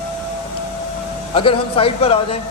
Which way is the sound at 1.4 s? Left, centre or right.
Centre.